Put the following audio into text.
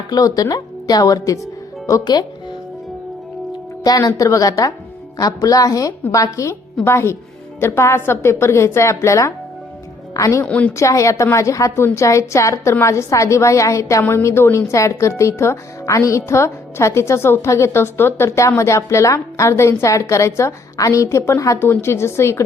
टाकलं होतं ना त्यावरतीच. ओके, त्यानंतर बघा आता आपलं आहे बाकी बाही. तर पहा, असा पेपर घ्यायचा आहे आपल्याला आणि उंची आहे, आता माझे हात उंची आहे 4, तर माझी साधी बाही आहे त्यामुळे मी 2 इंच ॲड करते इथं. आणि इथं छातीचा चौथा घेत असतो तर त्यामध्ये आपल्याला अर्धा इंच ॲड करायचं. आणि इथे पण हात उंची जसं इकडे.